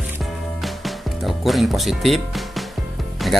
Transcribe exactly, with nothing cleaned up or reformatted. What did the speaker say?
Kita ukur ini positif, negatif.